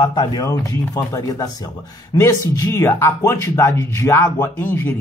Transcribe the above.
Batalhão de Infantaria da Selva. Nesse dia, a quantidade de água ingerida